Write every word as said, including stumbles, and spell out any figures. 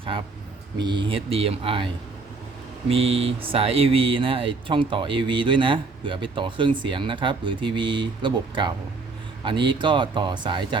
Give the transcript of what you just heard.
ครับ มี HDMI มีสาย AV นะไอช่องต่อ AV ด้วยนะ เผื่อไปต่อเครื่องเสียงนะครับ หรือทีวีระบบเก่า อันนี้ก็ต่อสายจาก